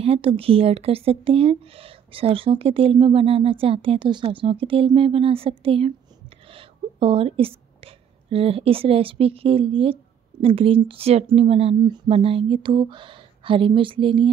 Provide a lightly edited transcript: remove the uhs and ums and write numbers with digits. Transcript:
हैं तो घी ऐड कर सकते हैं। सरसों के तेल में बनाना चाहते हैं तो सरसों के तेल में बना सकते हैं। और इस रेसिपी के लिए ग्रीन चटनी बनाएंगे तो हरी मिर्च लेनी है।